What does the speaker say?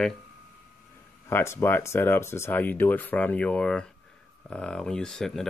Hotspot setups is how you do it from your when you're setting it